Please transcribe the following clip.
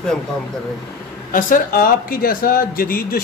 पे हम काम कर रहे हैं। सर, आपकी जैसा जदीद जो।